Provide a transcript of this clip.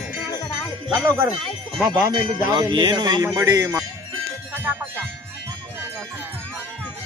நல்லா உட்காருங்க. ಅಮ್ಮ, ಬಾಮ ಇಲ್ಲಿ ಜಾಗ. ಏನು ಇಮ್ಮಡಿ.